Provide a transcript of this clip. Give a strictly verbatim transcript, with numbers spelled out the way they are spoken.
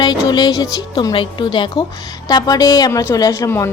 প্রায় চলে এসেছি, তোমরা একটু দেখো। তারপরে আমরা চলে আসলাম।